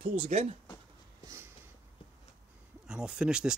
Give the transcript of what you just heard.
Pause again. And I'll finish this